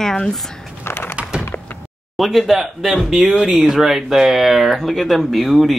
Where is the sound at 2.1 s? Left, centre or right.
Centre.